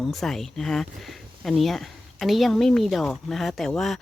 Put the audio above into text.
ใส่นะคะ อันนี้ยังไม่มีดอกนะคะ แต่ว่า